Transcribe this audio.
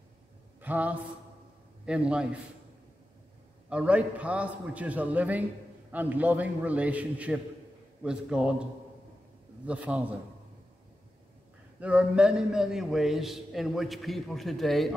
path in life. A right path which is a living and loving relationship with God the Father. There are many, many ways in which people today